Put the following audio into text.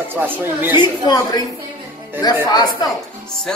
Satisfação imensa. Que encontro, hein? Não é fácil, não.